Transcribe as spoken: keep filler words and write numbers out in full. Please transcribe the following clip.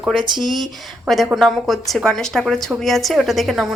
করেছি। ওই দেখো নম করছে, গণেশ ঠাকুরের ছবি আছে, ওটা দেখে নম।